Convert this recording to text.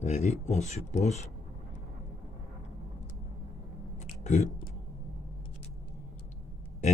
هادي on suppose que.